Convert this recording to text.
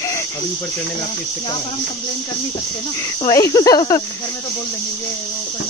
अभी ऊपर चढ़ने में आपकी स्टिक यहाँ पर हम कंप्लेन कर नहीं सकते ना, वही तो। घर में तो बोल देंगे ये वो कोई।